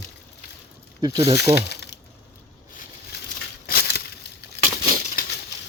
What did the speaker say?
입주를 했고.